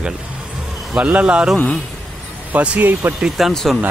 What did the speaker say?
வள்ளலாரும் பசியை பற்றித்தான் சொன்னார்.